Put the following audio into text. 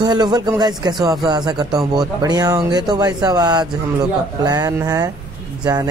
तो hello welcome guys, कैसे हो आप सब? आशा करता हूँ बहुत बढ़िया होंगे। तो भाई साहब आज हम लोग का प्लान है जाने।